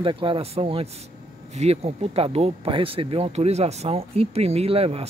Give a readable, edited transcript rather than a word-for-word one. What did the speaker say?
Declaração antes via computador para receber uma autorização, imprimir e levar.